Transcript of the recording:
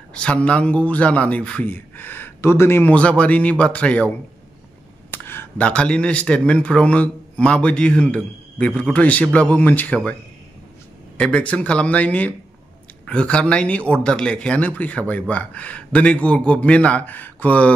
साननांगौ जानानै फैयो। थ' दिनै मजाबारिनि बाथ्रायाव दाखालिनो स्टेटमेन्टफोरावनो माबायदि होनदों बेफोरखौथ' एसेब्लाबो मोनथिखाबाय। एभेकसन खालामनायनि होखारनायनि अर्डार लेखायानो फैखाबायबा दिनै गभर्नमेन्टआ।